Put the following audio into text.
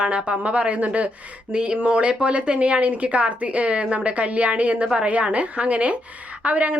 അപ്പം അമ്മ പറയുന്നുണ്ട്, നീ മോളെ പോലെ തന്നെയാണ് എനിക്ക് നമ്മുടെ കല്യാണി എന്ന് പറയാണ്. അങ്ങനെ അവരങ്ങനെ.